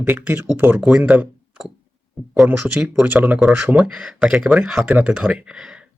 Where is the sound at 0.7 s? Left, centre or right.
Right.